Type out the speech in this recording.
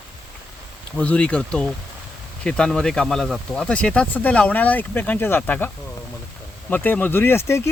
मजुरी करतो, शेतांमध्ये कामाला जातो. आता शेतात सध्या लावण्याला एकमेकांच्या जाता का? हो, मदत करायला. मग ते मजुरी असते की?